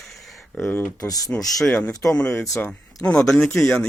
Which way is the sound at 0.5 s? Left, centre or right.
Left.